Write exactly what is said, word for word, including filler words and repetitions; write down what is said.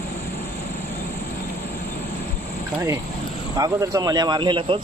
काय अगोदरचा मल्या मारलेला तोच.